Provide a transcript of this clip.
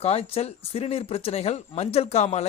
காய்ச்சல், சிறுநீர் பிரச்சனைகள், மஞ்சள் காமாலை.